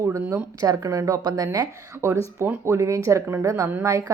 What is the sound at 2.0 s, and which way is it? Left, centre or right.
Speech, right.